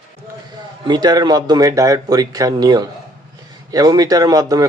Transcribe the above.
মিটারের মাধ্যমে ডায়োড পরীক্ষার নিয়ম। এবং মিটারের মাধ্যমে।